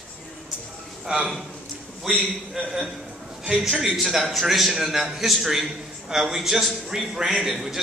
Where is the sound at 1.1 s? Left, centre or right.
Right.